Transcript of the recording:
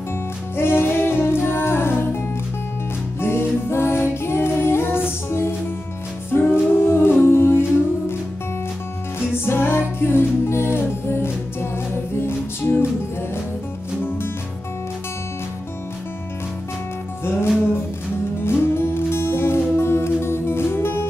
And I live vicariously through you, 'cause I could never dive into that blue. The blue.